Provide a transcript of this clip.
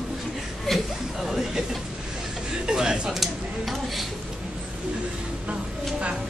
Right.